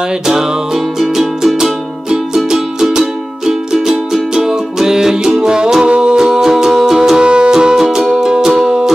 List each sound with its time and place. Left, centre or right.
0.3 s music: centre